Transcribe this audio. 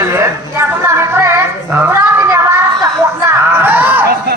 या पुन्हा मित्र आहे. पुरा तिने 12 पोटना.